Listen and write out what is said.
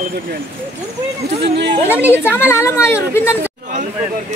होइन भने यो चामल हाल म यो रुपिन्दन।